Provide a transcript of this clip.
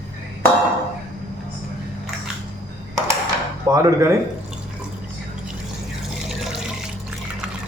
പാലെടുക്കാണ്.